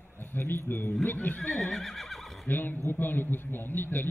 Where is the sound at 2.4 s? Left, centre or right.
Left.